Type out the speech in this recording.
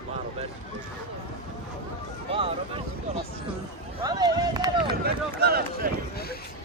Pa, Robercik. Pa, Robercik gola.